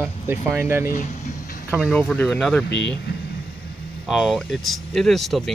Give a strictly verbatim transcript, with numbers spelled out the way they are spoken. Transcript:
If they find any. Coming over to another bee. Oh, it's it is still being